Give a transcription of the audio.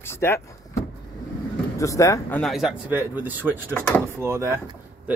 Step just there, and that is activated with the switch just on the floor there.